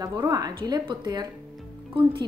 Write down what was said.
Lavoro agile poter continuare.